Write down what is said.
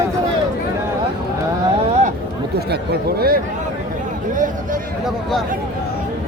হ্যাঁ।